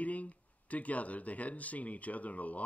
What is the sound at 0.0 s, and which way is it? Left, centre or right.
Speech, left.